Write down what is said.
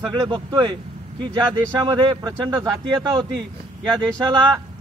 सगळे बघतोय की ज्या देशामध्ये प्रचंड जातीयता होती, या देशाला.